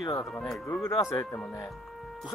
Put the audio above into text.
キロだとかね、Google Earth でやってもね、